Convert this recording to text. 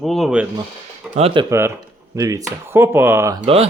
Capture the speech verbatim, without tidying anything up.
Було видно. А тепер, дивіться, хопа, да?